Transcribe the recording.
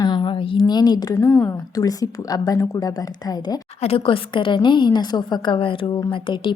ಇನ್ನೇನಿದ್ರೂ ತುಳಸಿ ಹಬ್ಬನೂ ಕೂಡ ಬರ್ತಾ ಇದೆ. ಅದಕ್ಕೋಸ್ಕರನೇ ಇನ್ನು ಸೋಫಾ ಕವರು ಮತ್ತು.